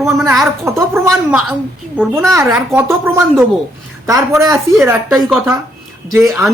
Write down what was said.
মানে আর কত প্রমাণ কি বলবো না, আর কত প্রমাণ দেবো। তারপরে আসি এর একটাই কথা যে আমি।